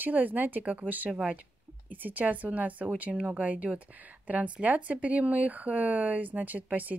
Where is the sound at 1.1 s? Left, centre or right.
Centre.